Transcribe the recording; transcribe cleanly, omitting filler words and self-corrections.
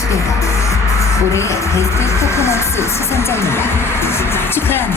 투게더 올해의 베스트 퍼포먼스 수상자입니다. 축하합니다.